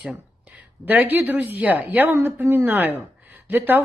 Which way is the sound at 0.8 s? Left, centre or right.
Right.